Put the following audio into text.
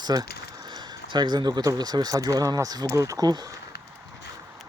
Tak jak za niedługo to będę sobie sadził ananasy w ogródku.